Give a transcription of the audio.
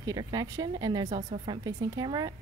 Computer connection, and there's also a front-facing camera.